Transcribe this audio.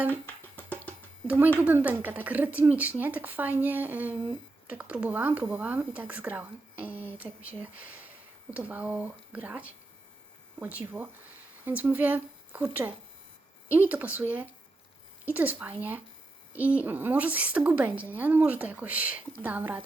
Do mojego bębenka, tak rytmicznie, tak fajnie, tak próbowałam, próbowałam i tak zgrałam. I tak mi się udawało grać, o dziwo. Więc mówię, kurczę, i mi to pasuje, i to jest fajnie, i może coś z tego będzie, nie? No może to jakoś dam radę.